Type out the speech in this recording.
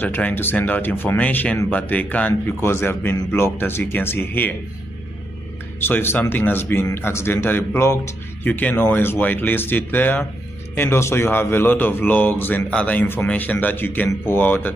They're trying to send out information, but they can't because they have been blocked, as you can see here. So if something has been accidentally blocked, you can always whitelist it there. And also you have a lot of logs and other information that you can pull out.